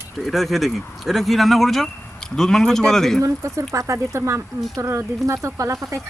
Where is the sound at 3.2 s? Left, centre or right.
Right.